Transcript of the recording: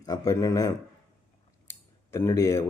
அப்போ என்னென்னா, தன்னுடைய